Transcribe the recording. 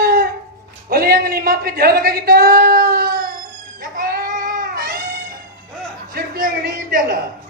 ಹುಲಿ ಹೆಂಗ ನಿಮ್ಮ ಅಪ್ಪ ಇದ್ದ್ ಹೇಳ್ಬೇಕಾಗಿತ್ತು. ಶಿರ್ಪಿ ಹಂಗ ನೀ ಇದ್ದಲ್ಲ.